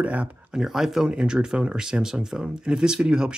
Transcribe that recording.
App on your iPhone, Android phone, or Samsung phone. And if this video helps